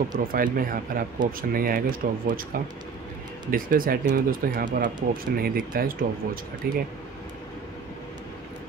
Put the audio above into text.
Profile में यहाँ पर आपको ऑप्शन नहीं आएगा स्टॉप वॉच का। डिस्प्ले सेटिंग में दोस्तों यहाँ पर आपको ऑप्शन नहीं दिखता है स्टॉप वॉच का, ठीक है।